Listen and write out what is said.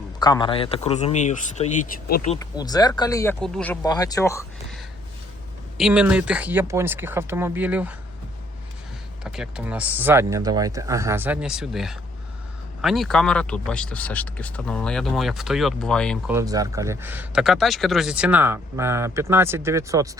Камера, я так розумію, стоїть отут у дзеркалі, як у дуже багатьох іменитих японських автомобілів. Так, як то в нас задня, давайте. Ага, задня сюди. А ні, камера тут, бачите, все ж таки встановлена. Я думаю, як в Toyota буває інколи в дзеркалі. Така тачка, друзі, ціна 15 900.